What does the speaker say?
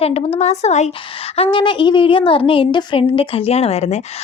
2-3 മാസമായി. അങ്ങനെ ഈ വീഡിയോ എന്ന് പറഞ്ഞാൽ എന്റെ ഫ്രണ്ടിന്റെ കല്യാണമായിരുന്നു.